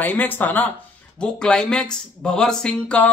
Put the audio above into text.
Climax था ना, वो क्लाइमैक्स भंवर सिंह का।